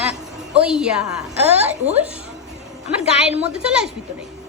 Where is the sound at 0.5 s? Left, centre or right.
Centre.